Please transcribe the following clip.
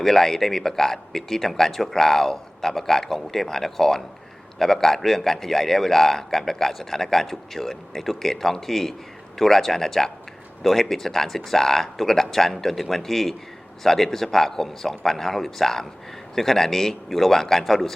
วิทยาลัยได้มีประกาศปิดที่ทำการชั่วคราวตามประกาศของกรุงเทพมหานคร และประกาศเรื่องการขยายระยะเวลาการประกาศสถานการณ์ฉุกเฉินในทุกเขตท้องที่ทั่วราชอาณาจักร โดยให้ปิดสถานศึกษาทุกระดับชั้นจนถึงวันที่31พฤษภาคม 2563 ซึ่งขณะนี้อยู่ระหว่างการเฝ้าดู